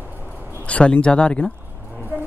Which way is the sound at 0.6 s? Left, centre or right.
Left.